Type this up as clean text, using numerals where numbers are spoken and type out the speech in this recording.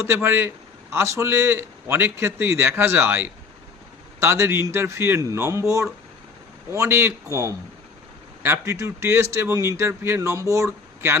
হতে পারে? আসলে অনেক ক্ষেত্রেই দেখা যায় তাদের ইন্টারভিউয়ের নম্বর অনেক কম। অ্যাপটিটিউড টেস্ট এবং ইন্টারভিউয়ের নম্বর কেন?